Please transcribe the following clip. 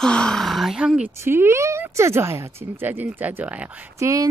아, 향기 진짜 좋아요. 진짜 진짜 좋아요.